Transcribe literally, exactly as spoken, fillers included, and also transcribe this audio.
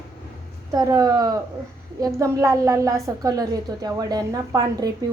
तर एकदम लाल लाल असं कलर येतो त्या वड्यांना, पांढरे पिव.